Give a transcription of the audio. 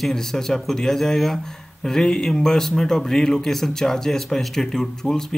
Research आपको दिया जाएगा। Reimbursement of relocation charges per institute rules भी।